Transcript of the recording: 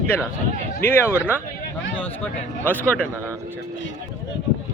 ಇದೇನಾ? ನೀವು ಯಾವ ಊರ್ನಾ? ನಮ್ದು ಹೊಸಕೋಟೆ. ಹೊಸಕೋಟೆನಾ?